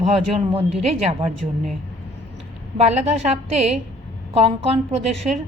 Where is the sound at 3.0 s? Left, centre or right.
Right.